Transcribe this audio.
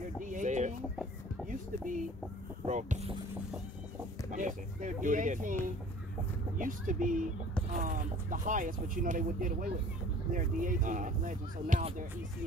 Their DA team used to be Bro. Their DA team used to be the highest, but you know they did away with their DA team at Legend, so now they're EC.